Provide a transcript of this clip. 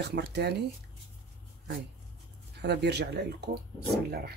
يخمر تاني. هاي هذا بيرجع لكم. بسم الله الرحمن.